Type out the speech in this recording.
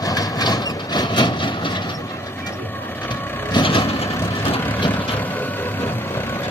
(no speech)